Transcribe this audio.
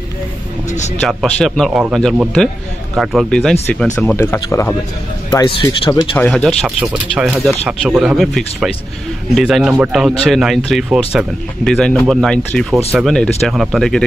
চারপাশে আপনার অর্গানজার মধ্যে কাটওয়ার্ক ডিজাইন, সিকোয়েন্সের মধ্যে কাজ করা হবে। প্রাইস ফিক্সড হবে 6700 করে, 6700 করে হবে fixed price. Design নম্বরটা হচ্ছে 9347, ডিজাইন নম্বর 9347। এই ড্রেসটা এখন আপনাদেরকে।